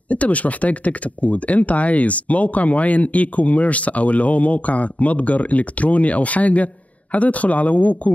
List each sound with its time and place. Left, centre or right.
0.1 s speech: left